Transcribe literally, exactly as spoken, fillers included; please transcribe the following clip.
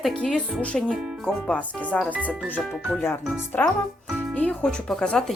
Такі сушені ковбаски. Зараз це дуже популярна страва. І хочу показати,